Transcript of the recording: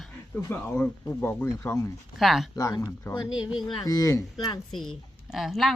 ต้องมาเอาผู้บอกวิ่งสองนี่ ค่ะ ล่างมันสอง วันนี้วิ่งล่าง สี่นี่ ล่างสี่ ล่าง